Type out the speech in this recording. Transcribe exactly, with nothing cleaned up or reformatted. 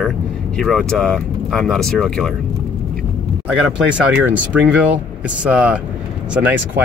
He wrote, uh, I'm Not a Serial Killer. I got a place out here in Springville. It's, uh, it's a nice quiet